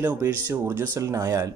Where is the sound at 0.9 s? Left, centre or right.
Right.